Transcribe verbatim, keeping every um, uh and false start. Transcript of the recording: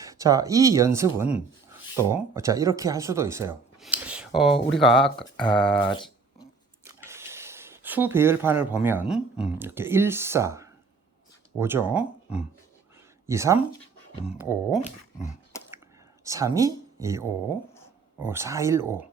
자, 이 연습은 또, 자, 이렇게 할 수도 있어요. 어, 우리가, 아, 수 배열판을 보면, 음, 이렇게 일, 사, 오죠. 음, 이, 삼, 음, 오, 음, 삼, 이, 이, 오, 어, 사, 일, 오.